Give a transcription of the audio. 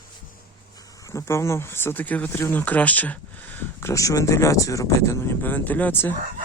Напевно, все-таки потрібно кращу вентиляцію робити. Ну, ніби вентиляція.